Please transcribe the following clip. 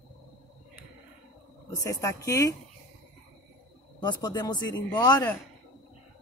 Você está aqui? Nós podemos ir embora?